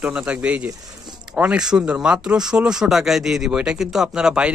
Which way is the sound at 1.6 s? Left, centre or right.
Centre.